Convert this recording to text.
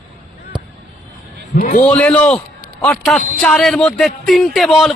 গোল এলো, অর্থাৎ 4-এর মধ্যে 3টে বল।